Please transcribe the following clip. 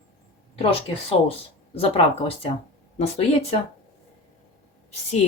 Трошки соус, заправка ось ця настоїться. Всі